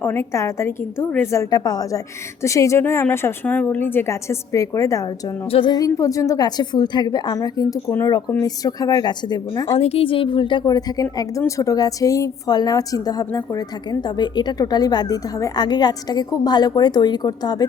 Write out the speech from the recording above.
অনেক তাড়াতাড়ি কিন্তু রেজাল্টটা পাওয়া যায়। তো সেই জন্যই আমরা সবসময় বলি যে গাছে স্প্রে করে দেওয়ার জন্য। যতদিন পর্যন্ত গাছে ফুল থাকবে আমরা কিন্তু কোনো রকম মিশ্র খাবার গাছে দেবো না। অনেকেই যেই ভুলটা করে থাকেন, একদম ছোট গাছেই ফল নেওয়ার চিন্তাভাবনা করে থাকেন, তবে এটা টোটালি বাদ দিতে হবে। আগে গাছটাকে খুব ভালো করে তৈরি করতে হবে।